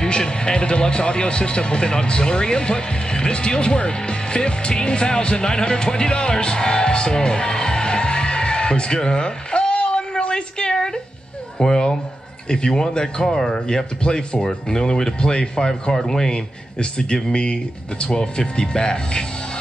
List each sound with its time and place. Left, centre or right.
0.0 s speech: left
16.0 s a man's voice: centre
17.1 s speech: left